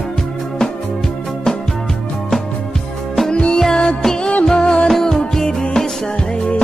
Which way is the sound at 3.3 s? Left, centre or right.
Left.